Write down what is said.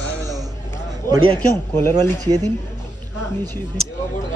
बढ़िया। क्यों कॉलर वाली चाहिए थी? नहीं चाहिए थी।